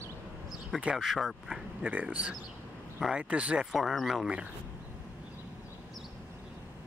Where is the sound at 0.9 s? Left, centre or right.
Centre.